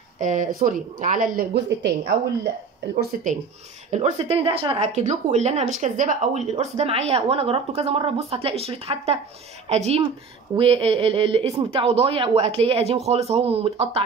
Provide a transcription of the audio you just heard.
Sorry، على الجزء الثاني أو القرص الثاني. القرص الثاني ده عشان اكد لكم اللي أنا مش كذابه، أو القرص ده معايا وأنا جربته كذا مرة. بص هتلاقي الشريط حتى قديم والاسم بتاعه ضايع، وهتلاقيه قديم خالص اهو ومتقطع.